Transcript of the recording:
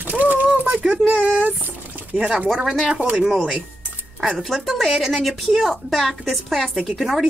Oh my goodness. You hear that water in there? Holy moly. All right, let's lift the lid and then you peel back this plastic. You can already